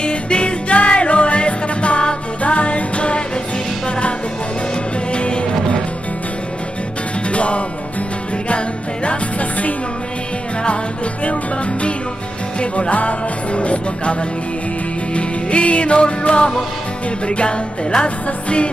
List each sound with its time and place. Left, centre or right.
0.0 s music: left
5.1 s music: left
7.2 s music: left
12.9 s music: left
15.1 s music: left